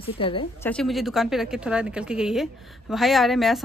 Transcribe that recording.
ऐसे कर रहे हैं। चाची मुझे दुकान पे रख के थोड़ा निकल के गई है, भाई आ रहे हैं मेरा।